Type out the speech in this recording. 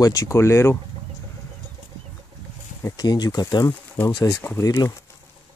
Huachicolero aquí en Yucatán. Vamos a descubrirlo.